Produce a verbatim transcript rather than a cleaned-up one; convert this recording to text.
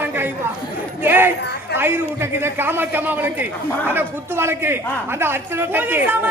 ஏய், ஐயரு வீட்டுக்கு காமாட்சம்மா விளக்கு, அந்த குத்து விளக்கு, அந்த அர்ச்சனை தட்டு.